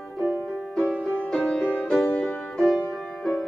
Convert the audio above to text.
(no speech)